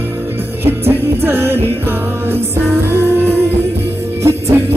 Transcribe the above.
คิดถึงเธอในตอนสาย คิดถึง